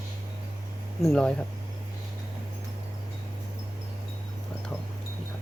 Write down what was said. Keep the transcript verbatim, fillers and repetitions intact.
หนึ่งร้อยครับ ฝาทองนี่ครับ